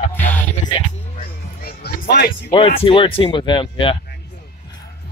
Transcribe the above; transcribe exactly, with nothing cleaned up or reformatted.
Yeah. Mike, We're a team. We're a team with them. Yeah.